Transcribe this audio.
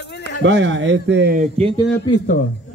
Vaya, ¿quién tiene el pisto?